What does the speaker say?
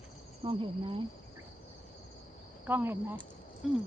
มองเห็นไหม กล้องเห็นไหม